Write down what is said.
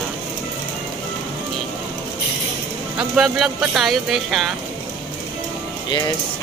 Magba-vlog pa tayo, Besh, ha? Yes.